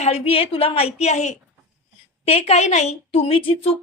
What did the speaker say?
हळवी आहे, तुला माहिती आहे. ते काही नाही, तुम्ही जी चूक.